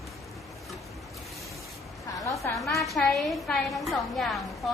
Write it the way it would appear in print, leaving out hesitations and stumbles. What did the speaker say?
ค่ะเราสามารถใช้ไฟทั้งสองอย่างพร้อม